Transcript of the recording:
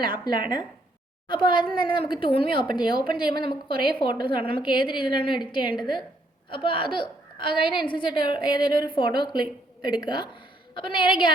ആപ്പിലാണ്. അപ്പോൾ ആദ്യം തന്നെ നമുക്ക് ടൂൺമി ഓപ്പൺ ചെയ്യാം. ഓപ്പൺ ചെയ്യുമ്പോൾ നമുക്ക് കുറേ ഫോട്ടോസ് കാണാം. നമുക്ക് ഏത് രീതിയിലാണ് എഡിറ്റ് ചെയ്യേണ്ടത്, അപ്പോൾ അതിനനുസരിച്ചിട്ട് ഏതെങ്കിലും ഒരു ഫോട്ടോ ക്ലിക്ക് എടുക്കുക. അപ്പോൾ നേരെ.